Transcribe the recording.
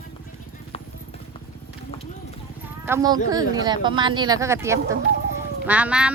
9 โมงครึ่งนี่แหละ ประมาณนี้แหละ เขาก็เตรียมตัว มา มา